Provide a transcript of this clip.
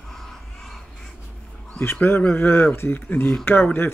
Die sperwer, of die kauw, die heeft